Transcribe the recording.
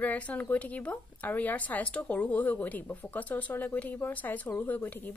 ডাইৰেকশ্যনত গৈ থাকিব আৰু ইয়াৰ চাইজটো সৰু হৈ হৈ গৈ থাকিব। ফ'কাছৰ ওচৰলৈ গৈ থাকিব আৰু চাইজ সৰু হৈ গৈ থাকিব।